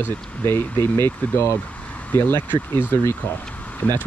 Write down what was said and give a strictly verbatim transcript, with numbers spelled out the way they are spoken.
It they they make the dog, the electric is the recall, and that's